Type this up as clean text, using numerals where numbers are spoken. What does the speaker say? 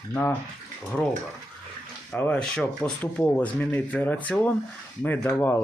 На гровер. Але щоб поступово змінити раціон, ми давали.